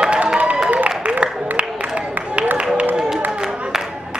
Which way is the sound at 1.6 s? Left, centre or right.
Right.